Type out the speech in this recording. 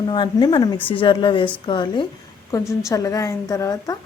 వాటిని మనం మిక్సీ జార్లో వేసుకోవాలి. కొంచెం చల్లగా అయిన తర్వాత.